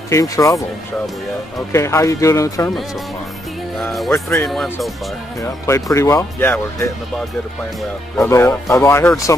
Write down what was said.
Team Trouble. Team Trouble, yeah. Okay, how you doing in the tournament so far? We're 3-1 so far. Yeah, played pretty well? Yeah, we're hitting the ball good, we're playing well. Although I heard some.